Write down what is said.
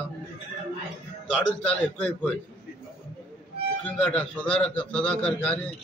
దాడులు చాలా ఎక్కువైపోయాయి. ముఖ్యంగా సుధాకర్ కానీ.